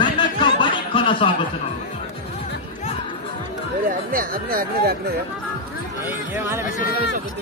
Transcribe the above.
వెనకబడి కొనసాగుతున్నారు.